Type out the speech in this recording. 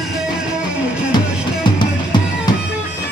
(no speech)